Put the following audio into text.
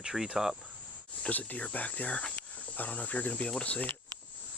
Treetop. There's a deer back there. I don't know if you're going to be able to see it.